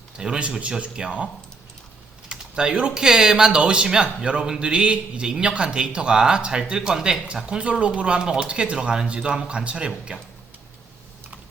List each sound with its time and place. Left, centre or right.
0.2 s a man's voice: centre
2.3 s a man's voice: centre